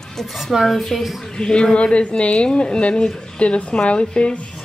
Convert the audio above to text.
It's a smiley face. He wrote his name and then he did a smiley face.